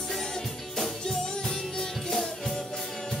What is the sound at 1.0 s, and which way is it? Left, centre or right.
Music, centre.